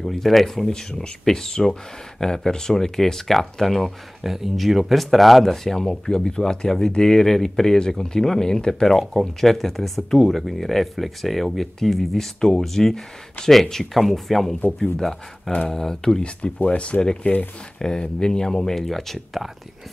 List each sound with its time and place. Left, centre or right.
0.0 s speech: centre
0.7 s speech: centre
4.2 s speech: centre
9.4 s speech: centre
16.6 s speech: left
17.7 s speech: centre